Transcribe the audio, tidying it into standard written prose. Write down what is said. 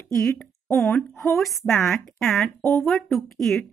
It on horseback and overtook it.